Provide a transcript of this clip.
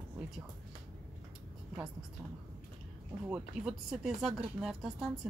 этих в разных странах. Вот. И вот с этой загородной автостанции